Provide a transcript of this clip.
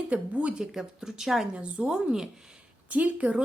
Будь-яке втручання зовні тільки.